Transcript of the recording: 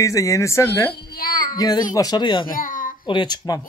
Yenilsen de yine de bir başarı yani. Oraya çıkman.